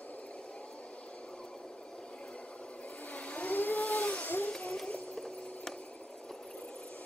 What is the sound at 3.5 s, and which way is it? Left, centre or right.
Vehicle, left.